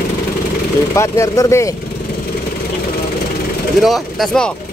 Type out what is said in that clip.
Si partner Norby. Ayun o, itas mo.